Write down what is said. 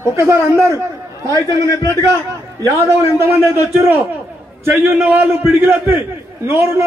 ఒక్కసారి అందరూ సాయి చంద్ర చెప్పినట్టుగా యాదవులు ఎంతమంది అయితే వచ్చిర్రో చెయ్యున్న వాళ్ళు పిడికిలెత్తి, నోరున్న.